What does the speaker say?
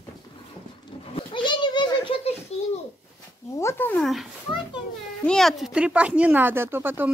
А я не вижу, что-то синий. Вот она. Нет, трепать не надо, а то потом.